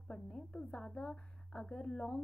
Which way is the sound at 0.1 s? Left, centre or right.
Centre.